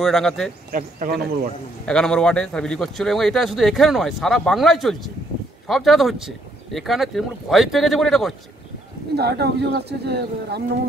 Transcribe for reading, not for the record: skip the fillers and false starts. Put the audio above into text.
ডাঙ্গাতে 11 নম্বর word, 11 নম্বর ওয়ার্ডে তারা বিলি করছিল। এবং এটা শুধু এখানে নয়, সারা বাংলায় চলছে, সব জায়গাতে হচ্ছে। এখানে তৃণমূল ভয় পেয়ে গেছে বলে এটা করছে। কিন্তু আরেকটা অভিযোগ আসছে যে রামনবমী।